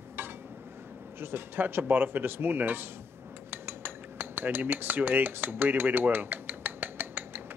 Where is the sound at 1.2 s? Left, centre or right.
Right.